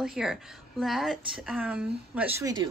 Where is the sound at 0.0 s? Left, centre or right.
Centre.